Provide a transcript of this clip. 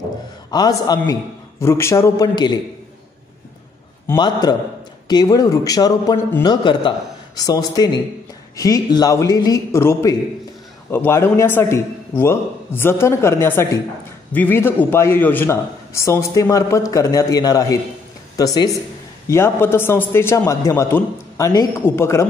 आज आम्ही वृक्षारोपण केले, मात्र केवळ वृक्षारोपण न करता संस्थेने ही लावलेली रोपे वाढवण्यासाठी व जतन करण्यासाठी विविध उपाययोजना संस्थेमार्फत करण्यात येणार आहेत. तसेच या पतसंस्थेच्या माध्यमातून अनेक उपक्रम.